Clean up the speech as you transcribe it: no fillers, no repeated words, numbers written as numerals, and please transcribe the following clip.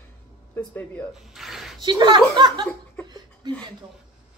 This baby up. She's not. Be gentle.